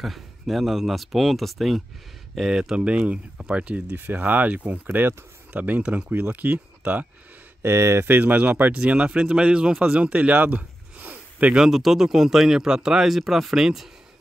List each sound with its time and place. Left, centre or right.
0.0 s speech: centre
3.9 s a man's voice: right
5.5 s speech: centre
6.0 s a man's voice: right
7.6 s speech: right
8.2 s a man's voice: right
11.6 s speech: centre